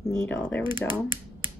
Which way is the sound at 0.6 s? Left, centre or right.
Centre.